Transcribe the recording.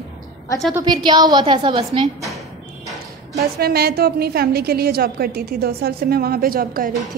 अच्छा, तो फिर क्या हुआ था ऐसा बस में? बस में मैं तो अपनी फैमिली के लिए जॉब करती थी, 2 साल से मैं वहाँ पे जॉब कर रही थी।